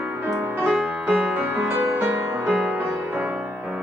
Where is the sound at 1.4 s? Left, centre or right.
Right.